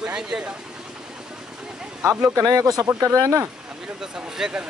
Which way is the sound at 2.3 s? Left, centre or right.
Right.